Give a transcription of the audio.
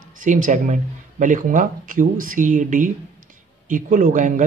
Same segment. मैं लिखूंगा QCD equal होगा एंगल।